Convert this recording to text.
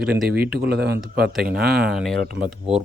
இந்த வீட்டுக்குள்ளே தான் வந்து பார்த்தீங்கன்னா நீரோட்டம் பார்த்து போர்.